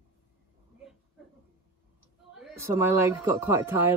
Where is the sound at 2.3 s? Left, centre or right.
Centre.